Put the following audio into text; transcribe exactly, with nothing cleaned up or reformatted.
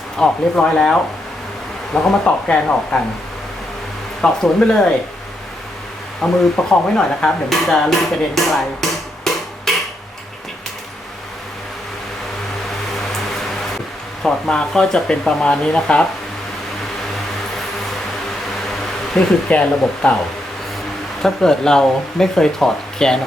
ออกเรียบร้อยแล้ว เราก็มาตอกแกนออกกัน ตอกสวนไปเลย เอามือประคองไว้หน่อยนะครับ เดี๋ยวมันจะหลุดกระเด็นไกล ถอดมาก็จะเป็นประมาณนี้นะครับ นี่คือแกนระบบเก่า ถ้าเกิดเราไม่เคยถอดแกน